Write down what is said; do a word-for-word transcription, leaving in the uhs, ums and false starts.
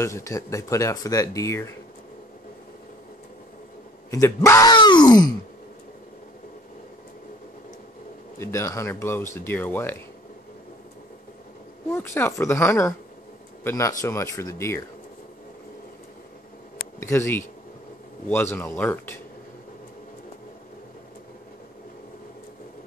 That they put out for that deer. And then BOOM! The hunter blows the deer away. Works out for the hunter, but not so much for the deer. Because he wasn't alert.